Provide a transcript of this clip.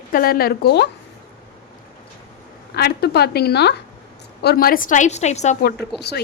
கலரில் இருக்கும். அடுத்து பார்த்தீங்கன்னா ஒரு மாதிரி ஸ்ட்ரைப்ஸ் ஸ்ட்ரைப்ஸாக போட்டிருக்கும். ஸோ.